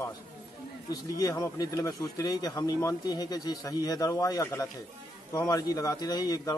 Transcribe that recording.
इसलिए हम अपने दिल में सोचते रहे कि हम नहीं मानते हैं कि ये सही है दरवाह या गलत है, तो हम अर्जी लगाते रहे। एक।